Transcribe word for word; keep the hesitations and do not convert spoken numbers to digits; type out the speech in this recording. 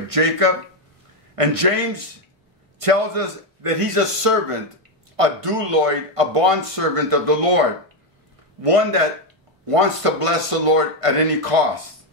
Jacob. And James tells us that he's a servant, a douloid, a bondservant of the Lord, one that wants to bless the Lord at any cost.